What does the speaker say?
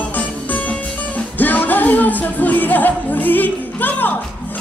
Waliwo kyempulira muli. Come on.